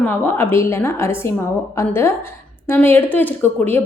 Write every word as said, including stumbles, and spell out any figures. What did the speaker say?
மாவோ அப்படி இல்லைன்னா அரிசி மாவோ அந்த நம்ம எடுத்து வச்சுருக்கக்கூடிய.